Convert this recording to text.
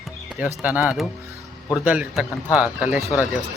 ದೇವಸ್ಥಾನ ಅದು ಪುರದಲ್ಲಿರ್ತಕ್ಕಂಥ ಕಲ್ಲೇಶ್ವರ ದೇವಸ್ಥಾನ.